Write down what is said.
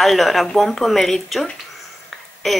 Allora, buon pomeriggio.